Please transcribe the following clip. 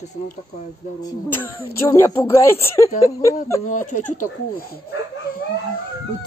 Она такая здоровая. Чего меня пугаете? Да ладно, ну а что такого-то?